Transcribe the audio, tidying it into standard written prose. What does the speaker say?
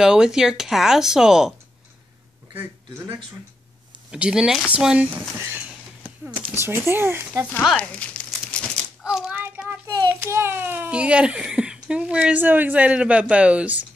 Go with your castle. Okay, do the next one. Do the next one. It's right there. That's hard. Oh, I got this. Yay! You got it. We're so excited about bows.